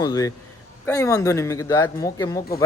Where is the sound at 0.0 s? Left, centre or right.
Centre.